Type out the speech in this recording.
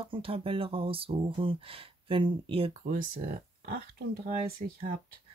Sockentabelle raussuchen. Wenn ihr Größe 38 habt,